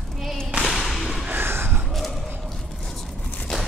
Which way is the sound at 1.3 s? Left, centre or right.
Right.